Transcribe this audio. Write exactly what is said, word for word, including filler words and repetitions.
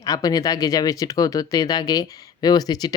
आपण हे धागे ज्यावेळेस चिटकवतो ते धागे व्यवस्थित चिटक.